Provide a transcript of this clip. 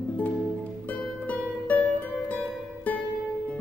(no speech)